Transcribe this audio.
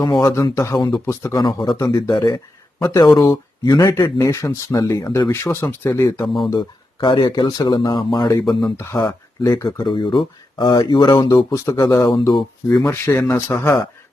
ಉತ್ತಮವಾದಂತಹ ಒಂದು ಪುಸ್ತಕವನ್ನು ಹೊರತಂದಿದ್ದಾರೆ. ಮತ್ತೆ ಅವರು ಯುನೈಟೆಡ್ ನೇಷನ್ಸ್ ನಲ್ಲಿ, ಅಂದ್ರೆ ವಿಶ್ವಸಂಸ್ಥೆಯಲ್ಲಿ ತಮ್ಮ ಒಂದು ಕಾರ್ಯ ಕೆಲಸಗಳನ್ನ ಮಾಡಿ ಬಂದಂತಹ ಲೇಖಕರು ಇವರು. ಇವರ ಒಂದು ಪುಸ್ತಕದ ಒಂದು ವಿಮರ್ಶೆಯನ್ನ ಸಹ.